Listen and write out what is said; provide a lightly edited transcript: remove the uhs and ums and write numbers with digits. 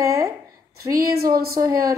There. 3 is also here.